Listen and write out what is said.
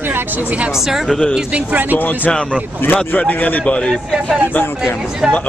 Here, actually, we have sir. It is. He's being threatening It's all on camera. I'm not threatening anybody. On camera.